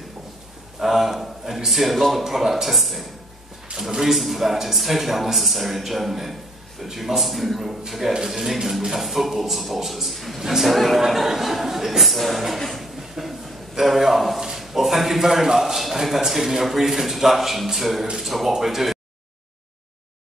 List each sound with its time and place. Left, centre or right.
0.7 s a man's voice: centre
3.7 s a sound: right
4.1 s speech: centre
7.6 s a man's voice: centre
13.2 s a man's voice: centre